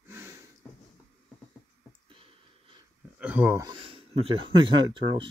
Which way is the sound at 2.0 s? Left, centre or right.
Centre.